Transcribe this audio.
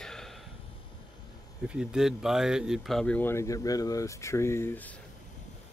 If you did buy it, you'd probably want to get rid of those trees.